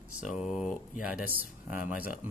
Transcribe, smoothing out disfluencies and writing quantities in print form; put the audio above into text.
So yeah, that's my